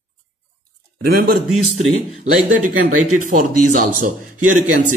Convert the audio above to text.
Remember these three, like that you can write it for these also. Here you can see.